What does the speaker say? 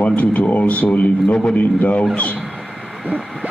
Want you to also leave nobody in doubt.